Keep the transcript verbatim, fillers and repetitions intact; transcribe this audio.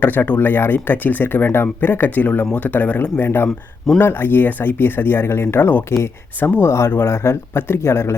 குற்றச்சாட்டு உள்ள யாரையும் கட்சியில் சேர்க்க வேண்டாம். பிற கட்சியில் உள்ள மூத்த தலைவர்களும் வேண்டாம். முன்னாள் ஐ. ஏ. எஸ்., ஐ. பி. எஸ். அதிகாரிகள் என்றால் ஓகே. சமூக ஆர்வலர்கள், பத்திரிகையாளர்களுக்கு.